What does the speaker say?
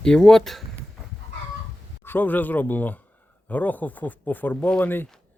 І от, що вже зроблено. Горох пофарбований.